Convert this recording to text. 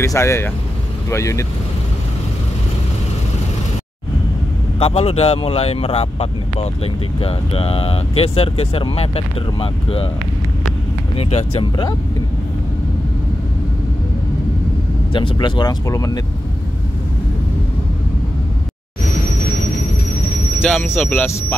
Saya ya, 2 unit. Kapal udah mulai merapat nih, Portlink 3 udah geser-geser mepet dermaga. Ini udah jam berapa ini? Jam 11 kurang 10 menit. Jam 11.